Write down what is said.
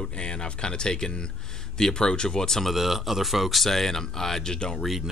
And I've kind of taken the approach of what some of the other folks say, and I just don't read.